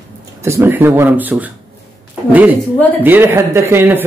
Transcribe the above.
تسمى الحلوة راه مسوسه. ديري ديري حده كاينه.